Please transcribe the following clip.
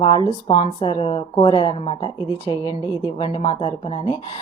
వాళ్ళు స్పాన్సర్ కోరారనమాట, ఇది చెయ్యండి, ఇది ఇవ్వండి మా తరపునని.